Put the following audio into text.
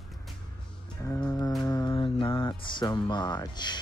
Not so much.